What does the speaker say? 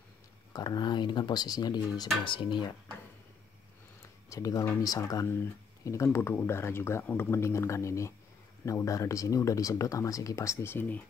Karena ini kan posisinya di sebelah sini ya. Jadi kalau misalkan ini kan butuh udara juga untuk mendinginkan ini. Nah, udara di sini udah disedot sama si kipas di sini.